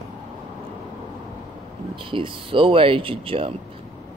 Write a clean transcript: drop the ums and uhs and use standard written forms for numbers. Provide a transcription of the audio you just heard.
He's so ready to jump.